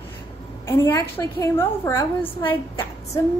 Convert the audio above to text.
And he actually came over. I was like, that's amazing.